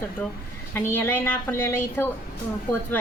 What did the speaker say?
Draw आणि याला आहे ना आपल्याला इथं पोचवायचं.